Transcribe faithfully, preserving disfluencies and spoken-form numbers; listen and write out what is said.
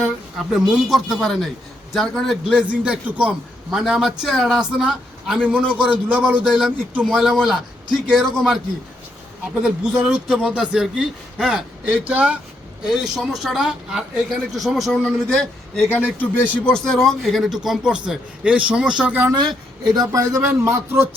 আপনি মোম করতে পারে নাই, যার কারণে গ্লেজিংটা একটু কম। মানে আমার চেহারা আছে না, আমি মনে করেন ধুলাবালু দিলাম একটু ময়লা ময়লা, ঠিক এরকম আর কি, আপনাদের বোঝানোর উত্তর বলতেছি আর কি। হ্যাঁ, এইটা এই সমস্যাটা। আর এখানে একটু সমস্যা অন্যান্য মধ্যে এখানে একটু বেশি পড়ছে রং, এখানে একটু কম পড়ছে। এই সমস্যার কারণে এটা পাই যাবেন মাত্র।